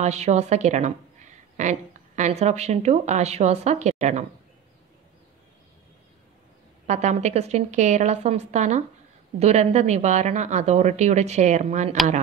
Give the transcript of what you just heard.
ആശ്വാസകിരണം. Answer option 2 ആശ്വാസ കിരണം. പത്താമത്തെ ക്വസ്റ്റ്യൻ, കേരള സംസ്ഥാന ദുരന്ത നിവാരണ അതോറിറ്റിയുടെ ചെയർമാൻ ആരാണ്?